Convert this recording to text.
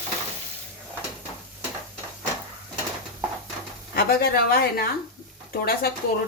हा बघा रवा आहे ना थोडासा कोरडा.